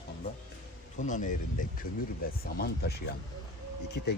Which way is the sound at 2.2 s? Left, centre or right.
Left.